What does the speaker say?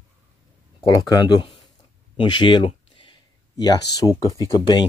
Colocando um gelo e açúcar fica bem.